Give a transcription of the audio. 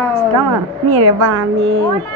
Cama, mire, para mí.